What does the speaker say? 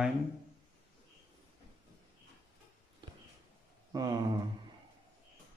Ah.